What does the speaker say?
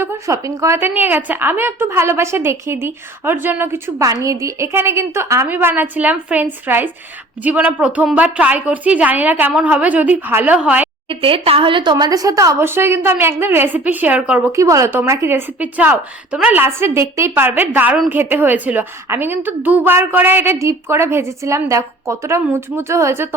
যখন শপিং করাতে নিয়ে গেছে, আমিও একটু ভালোবাসা দেখিয়ে দিই, ওর জন্য কিছু বানিয়ে দিই। এখানে কিন্তু আমি বানাচ্ছিলাম ফ্রেঞ্চ ফ্রাইস। জীবনে প্রথমবার ট্রাই করছি, জানি না কেমন হবে। যদি ভালো হয় খেতে তাহলে তোমাদের সাথে অবশ্যই কিন্তু আমি একদিন রেসিপি শেয়ার করব। কি বলো, তোমরা কি রেসিপি চাও? তোমরা লাস্টে দেখতেই পারবে দারুণ খেতে হয়েছিল। আমি কিন্তু দুবার করে এটা ডিপ করে ভেজেছিলাম, দেখো কতটা মুচমুচে হয়েছে।